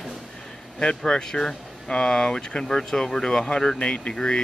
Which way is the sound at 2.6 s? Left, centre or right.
Centre.